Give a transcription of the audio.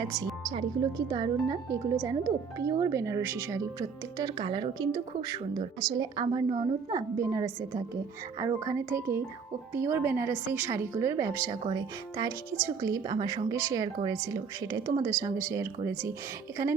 শাড়িগুলো কি দারুণ না? এগুলো জানো তো পিওর বেনারসি শাড়ি, প্রত্যেকটার কালারও কিন্তু খুব সুন্দর। আসলে আমার ননদ না বেনারসে থাকে, আর ওখানে থেকেই ও পিওর বেনারসি শাড়িগুলোর ব্যবসা করে। তারই কিছু ক্লিপ আমার সঙ্গে শেয়ার করেছিল, সেটাই তোমাদের সঙ্গে শেয়ার করেছি। এখানে।